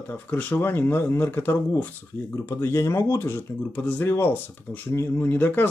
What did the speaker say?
В крышевании наркоторговцев. Я говорю, я не могу утверждать, но говорю, подозревался, потому что не доказано.